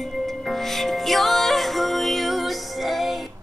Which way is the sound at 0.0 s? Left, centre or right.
Centre.